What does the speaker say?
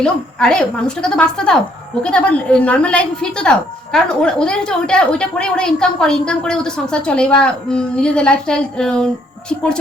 আরে মানুষটাকে তো বাঁচতে দাও, ওকে তো আবার নর্মাল লাইফে ফিরতে দাও। কারণ ওদের হচ্ছে ওইটা ওইটা করে ওরা ইনকাম করে, ইনকাম করে ওদের সংসার চলে বা নিজেদের লাইফস্টাইল ঠিক করছে।